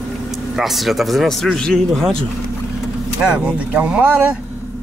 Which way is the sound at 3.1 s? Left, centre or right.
Centre.